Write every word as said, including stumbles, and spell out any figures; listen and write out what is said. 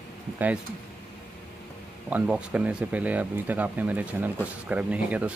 Guys, unbox करने से पहले अभी तक आपने मेरे चैनल को सब्सक्राइब नहीं किया तो।